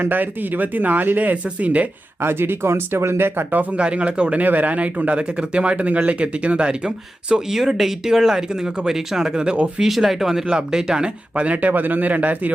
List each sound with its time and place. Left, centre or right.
0.1 s speech: right
2.2 s speech: right
3.8 s speech: right
7.5 s speech: centre; by 9.8 s right
9.8 s speech: centre; by 11.4 s right
11.4 s speech: right
11.7 s speech: right